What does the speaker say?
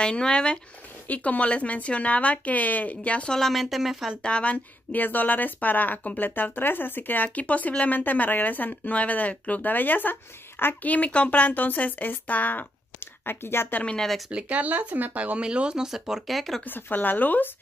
Y como les mencionaba que ya solamente me faltaban 10 dólares para completar 13, así que aquí posiblemente me regresen 9 del Club de Belleza. Aquí mi compra entonces está, aquí ya terminé de explicarla, se me apagó mi luz, no sé por qué, creo que se fue la luz.